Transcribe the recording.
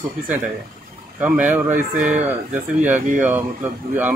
Sufficient है, ये कम है। और इससे जैसे भी है कि मतलब आम।